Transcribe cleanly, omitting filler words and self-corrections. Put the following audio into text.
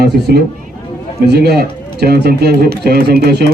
ఆశీస్సులు. నిజంగా చాలా సంతోషం, చాలా సంతోషం.